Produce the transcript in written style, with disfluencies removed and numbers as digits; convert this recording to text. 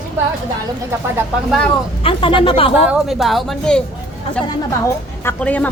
Baho sa dalom sa dapa-dapang baho. Ang tanan mabaho. May baho man di. Ang tanan mabaho. Ako na yung.